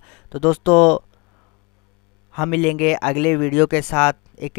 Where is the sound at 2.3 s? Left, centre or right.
Centre.